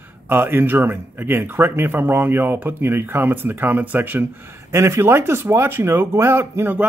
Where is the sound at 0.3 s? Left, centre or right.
Right.